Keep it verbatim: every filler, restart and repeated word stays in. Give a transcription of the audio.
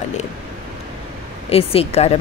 इसे गर्म।